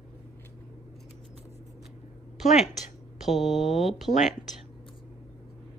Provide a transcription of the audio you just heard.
Plant, pull, plant.